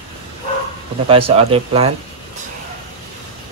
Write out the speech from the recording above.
Punta tayo sa other plant.